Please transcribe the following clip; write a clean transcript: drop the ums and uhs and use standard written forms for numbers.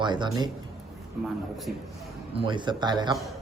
อยตอนนี้ ประมาณ60 มวยสไตล์อะไรครับ